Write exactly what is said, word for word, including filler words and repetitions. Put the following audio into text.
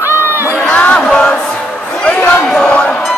When I was a young boy.